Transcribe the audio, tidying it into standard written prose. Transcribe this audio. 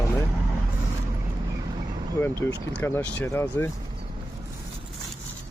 Byłem tu już kilkanaście razy.